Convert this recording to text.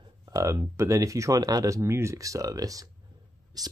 But then if you try and add a music service,